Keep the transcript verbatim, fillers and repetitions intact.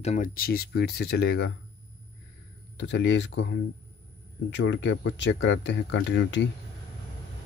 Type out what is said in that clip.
एकदम अच्छी स्पीड से चलेगा। तो चलिए इसको हम जोड़ के आपको चेक कराते हैं कंटिन्यूटी।